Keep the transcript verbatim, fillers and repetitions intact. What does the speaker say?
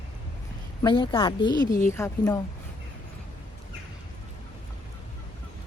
บรรยากาศดีดีค่ะพี่น้อง